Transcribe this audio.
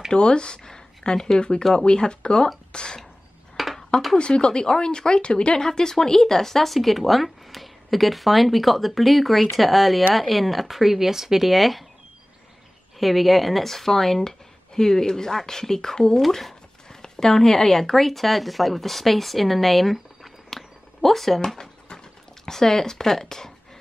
Doors. And who have we got? We have got... Oh, cool, so we've got the orange grater. We don't have this one either, so that's a good one. A good find. We got the blue grater earlier in a previous video. Here we go, and let's find who it was actually called. Down here, oh yeah, grater, just like with the space in the name. Awesome. So let's put